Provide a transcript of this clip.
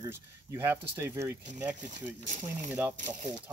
You have to stay very connected to it. You're cleaning it up the whole time.